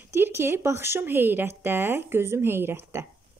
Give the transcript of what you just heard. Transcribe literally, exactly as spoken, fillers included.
Deyir ki, baxışım heyrətdə, gözüm heyrətdə.